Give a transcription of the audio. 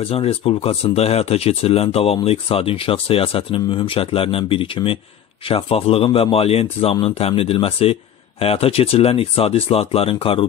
Azərbaycan Respublikasında həyata keçirilən davamlı iqtisadi inkişaf siyasətinin mühüm şərtlərindən biri kimi şəffaflığın və maliyyə intizamının təmin edilməsi, həyata keçirilən iqtisadi islahatların korrupsiya